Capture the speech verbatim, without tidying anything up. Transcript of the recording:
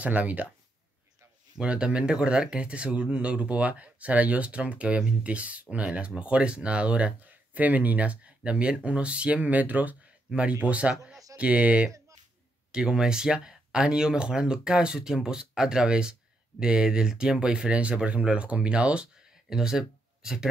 En la mitad. Bueno, también recordar que en este segundo grupo va Sarah Sjöström, que obviamente es una de las mejores nadadoras femeninas. También unos cien metros mariposa que, que como decía, han ido mejorando cada vez sus tiempos a través de, del tiempo, a diferencia, por ejemplo, de los combinados. Entonces se espera.